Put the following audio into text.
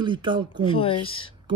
E tal condes. Pois.